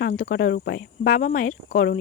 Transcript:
শান্ত করার উপায়, বাবা মায়ের করণীয়।